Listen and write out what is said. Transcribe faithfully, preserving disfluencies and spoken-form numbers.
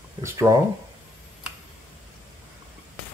It's strong.